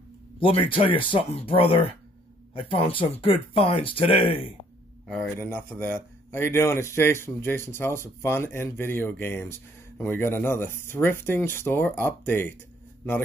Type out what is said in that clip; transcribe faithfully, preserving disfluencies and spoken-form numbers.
Let me tell you something, brother. I found some good finds today. All right, enough of that. How you doing? It's Jason from Jason's House of Fun and Video Games, and we got another thrifting store update. Not a